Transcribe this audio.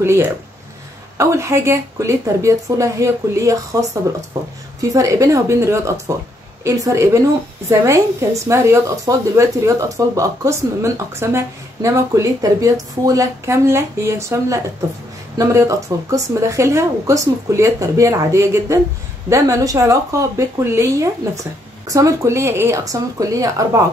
الكلية قوي. أول حاجة، كليه تربيه طفولة هي كليه خاصة بالأطفال، في فرق بينها وبين رياض أطفال. إيه الفرق بينهم؟ زمان كان اسمها رياض أطفال، دلوقتي رياض أطفال بقى قسم من اقسامها، إنما كليه تربيه طفولة كاملة هي شاملة الطفل، إنما رياض أطفال قسم داخلها وقسم في كليه التربية العادية جدا، ده ملوش علاقة بكلية نفسها. أقسام الكلية إيه؟ أقسام الكلية أربع.